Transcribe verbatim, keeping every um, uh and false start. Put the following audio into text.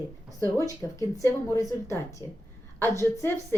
Сорочка в кінцевому результаті. Адже це все.